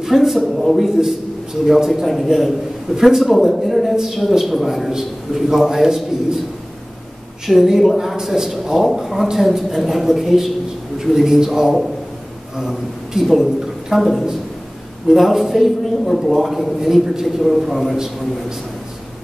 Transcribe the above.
Principle, I'll read this so that we all take time to get it. The principle that internet service providers, which we call ISPs, should enable access to all content and applications, which really means all people and companies, without favoring or blocking any particular products or websites.